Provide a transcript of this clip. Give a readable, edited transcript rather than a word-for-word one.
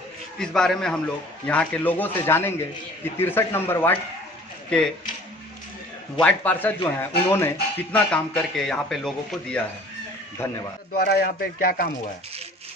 इस बारे में हम लोग यहाँ के लोगों से जानेंगे कि 63 नंबर वार्ड के वार्ड पार्षद जो हैं उन्होंने कितना काम करके यहाँ पे लोगों को दिया है। धन्यवाद। द्वारा यहाँ पे क्या काम हुआ है?